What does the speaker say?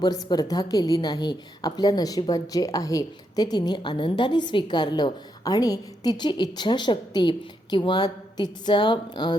स्पर्धा केली नाही. आपल्या नशिबात जे आहे ते तिने आनंदाने स्वीकारलं आणि तिची इच्छाशक्ती किंवा तिचा.